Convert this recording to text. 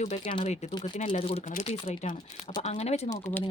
രൂപയൊക്കെയാണ് rate. തൂക്കത്തിനല്ല അത് കൊടുക്കുന്നത്, piece rate ആണ്. അപ്പോൾ അങ്ങനെ വെച്ച് നോക്കുമ്പോൾ.